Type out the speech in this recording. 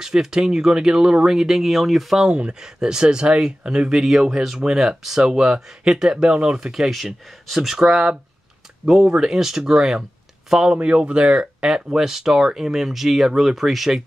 6:15, you're going to get a little ringy-dingy on your phone that says, hey, a new video has went up. So hit that bell notification. Subscribe. Go over to Instagram. Follow me over there at WestStarMMG. I'd really appreciate